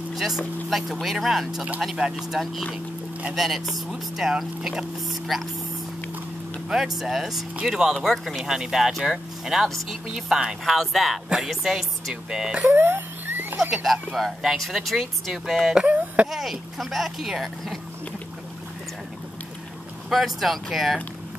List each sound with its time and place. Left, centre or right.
0.1 s vehicle: centre
0.7 s speech: centre
6.7 s speech: centre
12.6 s rodents: right
14.1 s speech: centre
15.8 s speech: right
16.3 s speech: centre
20.1 s speech: centre